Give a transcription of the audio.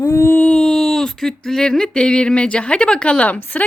Buz kütlelerini devirmece. Hadi bakalım. Sıra